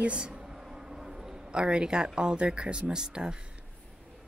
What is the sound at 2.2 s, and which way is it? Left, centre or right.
Speech, centre.